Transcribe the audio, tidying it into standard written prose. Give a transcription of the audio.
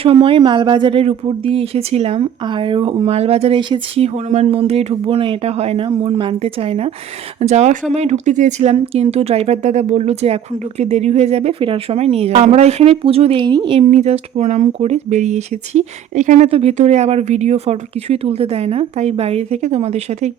সময় মালবাজারের উপর দিয়ে এসেছিলাম, আর মালবাজারে এসেছি হনুমান মন্দিরে ঢুকবো না এটা হয় না, মন মানতে চায় না। যাওয়ার সময় ঢুকতে চেয়েছিলাম, কিন্তু ড্রাইভার দাদা বলল যে এখন ঢুকলে দেরি হয়ে যাবে, ফেরার সময় নিয়ে যাবো। আমরা এখানে পুজো দেইনি, এমনি জাস্ট প্রণাম করে বেরিয়ে এসেছি। এখানে তো ভেতরে আবার ভিডিও ফটো কিছুই তুলতে দেয় না, তাই বাইরে থেকে তোমাদের সাথে।